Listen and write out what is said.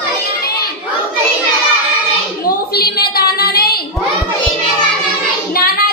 मूंगफली में दाना नहीं, नाना।